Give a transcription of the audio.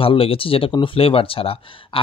ভালো লেগেছে, যেটা কোনো ফ্লেভার ছাড়া।